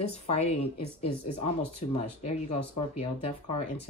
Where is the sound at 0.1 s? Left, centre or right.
Centre.